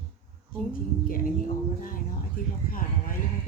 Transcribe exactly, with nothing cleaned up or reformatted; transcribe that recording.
จริงๆแกะอันนี้ออกก็ได้เนาะไอ้ที่เขาคาดเอาไว้หรือมัน